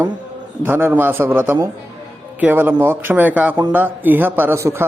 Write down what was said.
ధనుర్మాస వ్రతము కేవలం మోక్షమే కాకుండా ఇహ పరసుఖ.